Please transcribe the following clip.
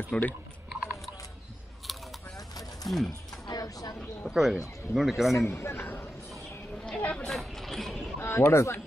ನೋಡಿ. ಪಕ್ಕದಲ್ಲಿ ನೋಡಿ ಕಿರಾಣಿ ಅಂಗಡಿ. What?